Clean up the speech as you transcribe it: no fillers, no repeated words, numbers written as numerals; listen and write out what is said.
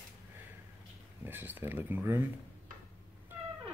This is the living room.